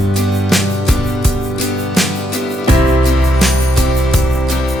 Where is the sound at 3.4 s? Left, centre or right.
Centre.